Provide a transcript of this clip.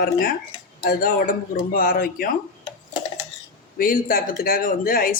பாருங்கள், அதுதான் உடம்புக்கு ரொம்ப ஆரோக்கியம். வெயில் தாக்கத்துக்காக வந்து ஐஸ்.